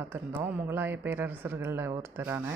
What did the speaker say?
பார்த்துருந்தோம். முகலாய பேரரசர்களில் ஒருத்தரான.